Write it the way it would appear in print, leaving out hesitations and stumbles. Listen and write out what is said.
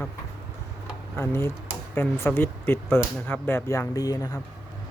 อันนี้เป็นสวิตช์ปิดเปิดนะครับ แบบอย่างดีนะครับ